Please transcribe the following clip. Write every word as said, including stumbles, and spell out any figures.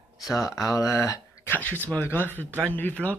So I'll uh, catch you tomorrow, guys, with a brand new vlog.